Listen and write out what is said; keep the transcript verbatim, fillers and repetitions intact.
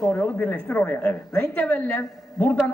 Doğru yolu birleştir oraya. Evet. Ve intevellev buradan.